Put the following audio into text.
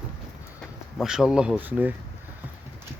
Maşallah olsun.